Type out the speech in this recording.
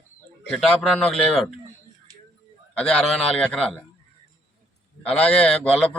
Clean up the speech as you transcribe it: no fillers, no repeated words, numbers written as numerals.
పిఠాపురాన్ని ఒక లేఅవుట్, అదే 64 ఎకరాలు. అలాగే గొల్లపురం.